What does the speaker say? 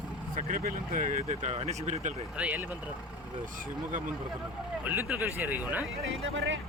ಸಕ್ಕರೆ ಬೇಲ್ ಅಂತ ಇದೈತೆ, ಅನೆ ಶಿಬಿರ ಐತಲ್ರಿ. ಅದೇ ಎಲ್ಲಿ ಬಂದ್ರ? ಅದು ಶಿವಮೊಗ್ಗ ಮುಂದೆ ಬರ್ತದೆ. ಅಲ್ಲಿಂದ ಕಳಿಸ್ಯಾರ ಈಗ ಅವನ.